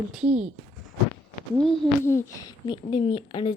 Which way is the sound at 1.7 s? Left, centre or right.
Centre.